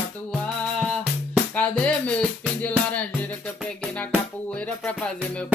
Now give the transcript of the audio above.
Atuar. Cadê meu espinho de laranjeira que eu peguei na capoeira pra fazer meu